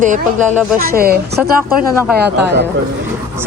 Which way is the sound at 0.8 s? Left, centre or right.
Right.